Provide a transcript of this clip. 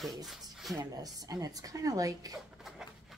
Based canvas, and it's kind of like